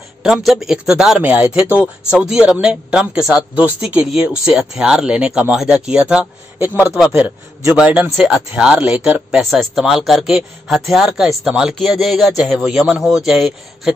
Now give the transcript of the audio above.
Trump जब इख्तदार में आए थे तो सऊदी अरब ने ट्रंप के साथ दोस्ती के लिए उससे हथियार लेने का मुआहिदा किया था। एक मरतबा फिर जो बाइडन से हथियार लेकर पैसा इस्तेमाल करके हथियार का इस्तेमाल किया जाएगा, चाहे वो यमन हो, चाहे।